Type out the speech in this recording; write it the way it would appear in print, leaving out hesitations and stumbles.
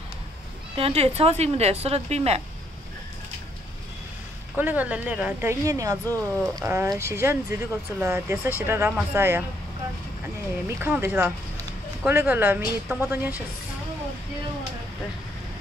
དེ་འདྲའི་ཚ་བ་སིག་མི་འདུག་སོ་ར་པི་མེད། ཀོ་ལི་གལ་ལ་སླེབས་ར། ད་ཉིན་ནི་ང་ཚོ་གཞིས་ཆགས་འཛུལ་དུས་སྐབས་སུ་ལ་བསྡད་ས་ཞེ་དྲག་རག་མ་ས་ཡ། ཨ་ནི་མི་ཁེངས་བསྡད་ཤག་ཀོ་ལི་གལ་ལ་མི་སྟོང་པ་སྟོང་རྐྱང་ཤག་